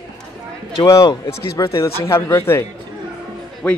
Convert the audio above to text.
Joel, it's Keith's birthday. Let's sing happy birthday. Wait.